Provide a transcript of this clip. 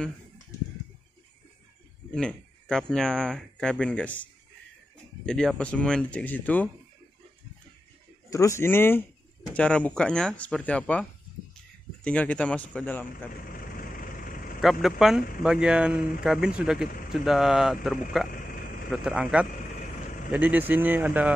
Ini kapnya kabin guys. Jadi apa semua yang dicek di situ. Terus ini cara bukanya seperti apa? Tinggal kita masuk ke dalam kabin. Kap depan bagian kabin sudah terbuka, sudah terangkat. Jadi di sini ada